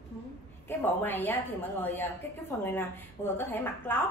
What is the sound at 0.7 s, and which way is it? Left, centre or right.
A woman's voice, centre.